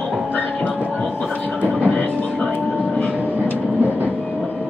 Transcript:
座席番号をお確かめの上お座りください。